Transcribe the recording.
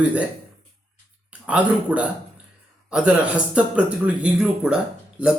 ಇದೆ. ಆದರೂ ಕೂಡ ಅದರ ಹಸ್ತಪ್ರತಿಗಳು ಈಗಲೂ ಕೂಡ ಲಭ್ಯ.